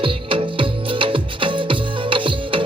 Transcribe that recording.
(no speech)